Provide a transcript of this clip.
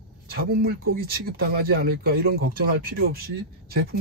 잡은 물고기 취급당하지 않을까 이런 걱정할 필요 없이 제품.